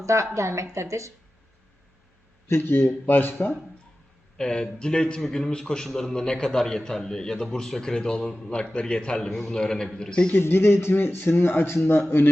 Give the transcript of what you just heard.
Da gelmektedir. Peki başka? Dil eğitimi günümüz koşullarında ne kadar yeterli ya da burs ve kredi olanakları yeterli mi? Bunu öğrenebiliriz. Peki dil eğitimi senin açından önemli.